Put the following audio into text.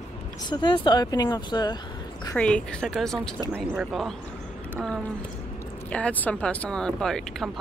So there's the opening of the creek that goes onto the main river. I had some person on a boat come